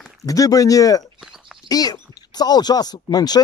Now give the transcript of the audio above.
Gdyby nie... I cały czas